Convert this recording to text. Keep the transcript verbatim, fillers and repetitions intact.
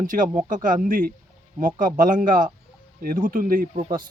మంచిగా మొక్కకు అంది మొక్క బలంగా ఎదుగుతుంది. ఇప్పుడు ప్రస్తుతం.